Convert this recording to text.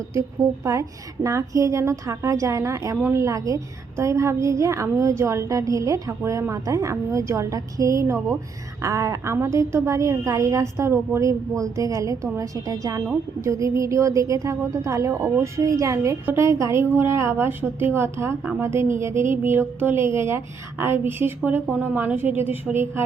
সত্যি খুব পায়, না খেয়ে যেন থাকা যায় না এমন লাগে। তাই ভাবছি যে আমিও জলটা ঢেলে ঠাকুরের মাথায় আমিও জলটা খেয়েই নেবো। আর আমাদের তো বাড়ির গাড়ি রাস্তার ওপরেই বলতে গেলে, তোমরা সেটা জানো, যদি ভিডিও দেখে থাকো তো তাহলে অবশ্যই জানবে। ওটাই গাড়ি ঘোড়ার আওয়াজ সত্যি কথা আমাদের নিজেদেরই বিরক্ত লেগে যায়। আর বিশেষ করে কোনো মানুষের যদি শরীর খারাপ।